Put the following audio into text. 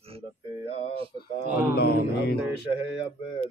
सूरत आफ़ताब। आमीन। शह अब।